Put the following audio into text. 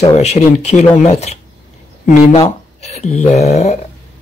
26 كيلومتر من.